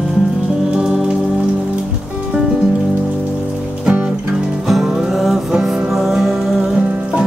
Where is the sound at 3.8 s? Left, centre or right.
Right.